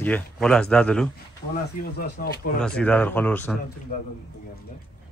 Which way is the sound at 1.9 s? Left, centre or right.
Left.